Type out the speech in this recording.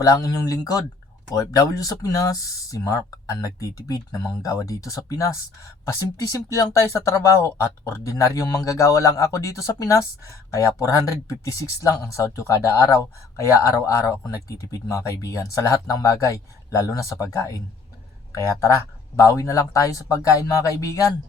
Pala ang inyong lingkod, OFW sa Pinas, si Mark ang nagtitipid na manggawa dito sa Pinas. Pasimple-simple lang tayo sa trabaho at ordinaryong manggagawa lang ako dito sa Pinas. Kaya 456 lang ang sahod ko kada araw. Kaya araw-araw ako nagtitipid, mga kaibigan, sa lahat ng bagay, lalo na sa pagkain. Kaya tara, bawi na lang tayo sa pagkain, mga kaibigan.